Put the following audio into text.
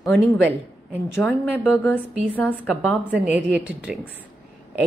Earning well, enjoying my burgers, pizzas, kebabs and aerated drinks.